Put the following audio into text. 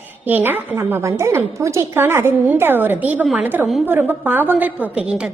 ஏன்னா நம்ம வந்து நம் பூஜைக்கான அது இந்த ஒரு தீபமானது ரொம்ப ரொம்ப பாவங்கள் போக்குகின்ற.